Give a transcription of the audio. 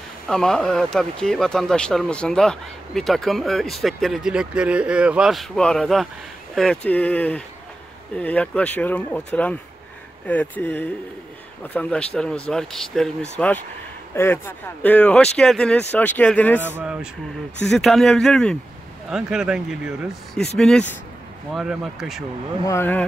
Ama tabii ki vatandaşlarımızın da bir takım istekleri, dilekleri var bu arada. Evet, yaklaşıyorum, oturan evet, vatandaşlarımız var, kişilerimiz var. Evet, hoş geldiniz, hoş geldiniz. Merhaba, hoş bulduk. Sizi tanıyabilir miyim? Ankara'dan geliyoruz. İsminiz? Muharrem Akkaşoğlu. Muharrem.